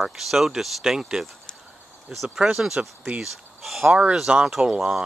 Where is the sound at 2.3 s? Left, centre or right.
Centre.